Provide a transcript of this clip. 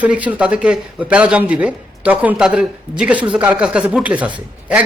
সৈনিক ছিল তাদেরকে প্যারাজাম দিবে, তখন তাদের জিজ্ঞেস করেছে কার কাছে বুটলেস আছে।